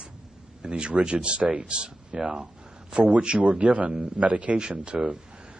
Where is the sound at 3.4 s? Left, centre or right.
Right.